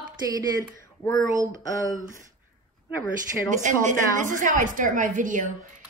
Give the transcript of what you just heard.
Updated world of whatever his channel's called now. And this is how I'd start my video.